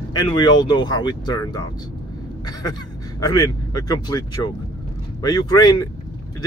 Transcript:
And we all know how it turned out. I mean, a complete joke. But Ukraine,